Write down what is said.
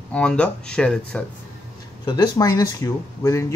on the shell itself. So this minus Q will